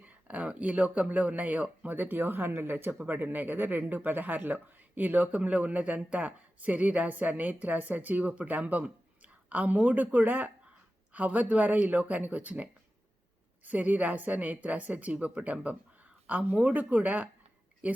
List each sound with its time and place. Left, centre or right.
0.0 s speech: right
13.7 s speech: right